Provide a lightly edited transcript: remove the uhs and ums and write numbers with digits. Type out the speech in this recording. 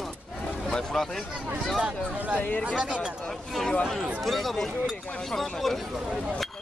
Mai furat aici? Da, Tai irgi su juo. Net nežiūri.